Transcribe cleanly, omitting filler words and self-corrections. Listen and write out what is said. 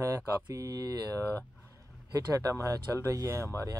है, काफ़ी hit item है, चल रही है हमारे यहाँ।